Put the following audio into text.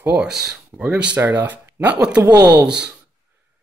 Of course, we're going to start off not with the Wolves,